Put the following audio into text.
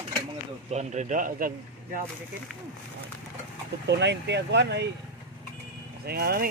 200 ra agag 290 aguan ay. Sa nga ni.